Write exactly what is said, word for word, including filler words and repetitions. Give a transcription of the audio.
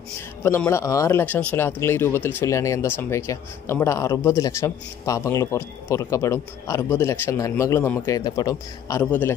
അപ്പോൾ നമ്മൾ ആറ് ലക്ഷം സ്വലാത്തുകൾ ഈ രൂപത്തിൽ ചൊല്ലുകയാണെങ്കിൽ എന്താ സംഭവിക്കുക? നമ്മുടെ അറുപത് ലക്ഷം പാപങ്ങൾ പൊറ പൊറുക്കപ്പെടും, അറുപത് ലക്ഷം നന്മകൾ നമുക്ക് എഴുതപ്പെടും, അറുപത് ലക്ഷം.